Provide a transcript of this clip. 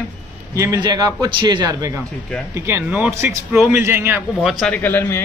ये मिल जाएगा आपको 6000 रुपए का। ठीक है। ठीक है, नोट 6 प्रो मिल जाएंगे आपको बहुत सारे कलर में।